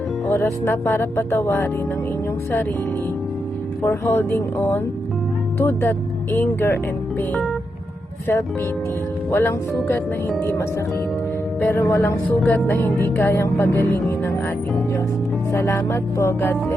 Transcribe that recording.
Oras na para patawarin ang inyong sarili for holding on to that anger and pain. Self-pity. Walang sugat na hindi masakit, pero walang sugat na hindi kayang pagalingin ng ating Diyos. Salamat po. God bless.